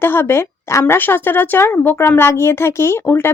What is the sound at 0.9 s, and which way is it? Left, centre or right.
Speech, left.